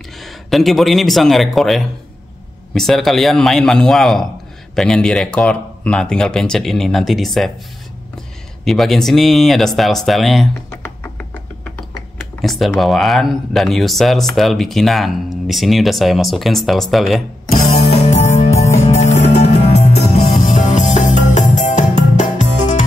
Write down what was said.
Dan keyboard ini bisa nge-record ya. Misal kalian main manual, pengen direcord, nah tinggal pencet ini, nanti di save. Di bagian sini ada style-stylenya. Ini style bawaan dan user style bikinan. Di sini udah saya masukin style-style ya.